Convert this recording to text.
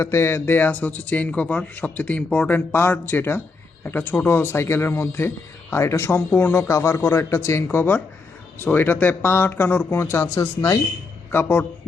এটাতে দেয়া আছে হচ্ছে চেইন কভার, সবচেয়ে ইম্পর্ট্যান্ট পার্ট যেটা একটা ছোট সাইকেলের মধ্যে। আর এটা সম্পূর্ণ কাভার করা একটা chain cover. So এটাতে পা আটকানোর কোনো চান্সেস নাই। কাপড়।